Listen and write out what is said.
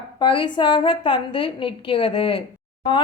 பரிசாக தந்து நிற்கிறது.